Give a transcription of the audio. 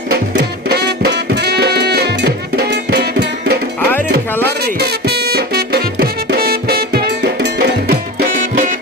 আরে খেলা রে।